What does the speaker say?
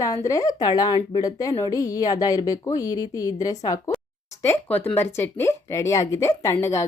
ಅಂದರೆ ತಳ ಅಂಟ್ಬಿಡುತ್ತೆ. ನೋಡಿ, ಈ ಹದ ಇರಬೇಕು, ಈ ರೀತಿ ಇದ್ದರೆ ಸಾಕು. ಅಷ್ಟೇ, ಕೊತ್ತಂಬರಿ ಚಟ್ನಿ ರೆಡಿಯಾಗಿದೆ. ತಣ್ಣಗಾಗಿ.